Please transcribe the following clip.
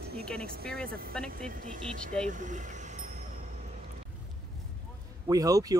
You can experience a fun activity each day of the week. We hope you